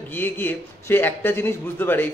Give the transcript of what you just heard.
গিয়ে গিয়ে সে একটা জিনিস বুঝতে পারে।